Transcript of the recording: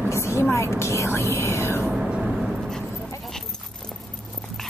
Because he might kill you.